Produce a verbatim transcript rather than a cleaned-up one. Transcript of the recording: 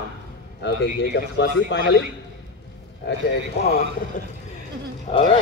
Okay, here comes Bussy finally. Okay, come on. All right.